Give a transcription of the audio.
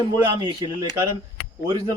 मुळे आम्ही हे केलेलं आहे, कारण ओरिजिनल.